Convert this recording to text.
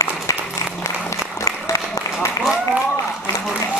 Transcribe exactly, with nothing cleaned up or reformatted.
A Coca-Cola.